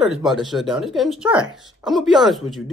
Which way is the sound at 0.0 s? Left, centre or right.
Centre.